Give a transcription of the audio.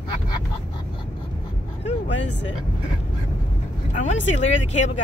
Who was it? I want to say Larry the Cable Guy.